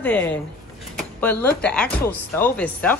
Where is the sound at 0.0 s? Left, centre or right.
Centre.